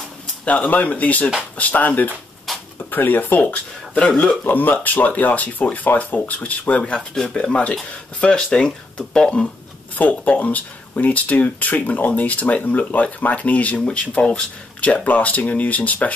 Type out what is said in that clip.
Now at the moment these are standard Aprilia forks. They don't look much like the RC45 forks, which is where we have to do a bit of magic. The first thing, the bottom fork bottoms, we need to do treatment on these to make them look like magnesium, which involves jet blasting and using